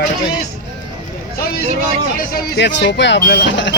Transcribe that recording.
26 रुपये, 26.5. तेच सोपं आहे आपल्याला.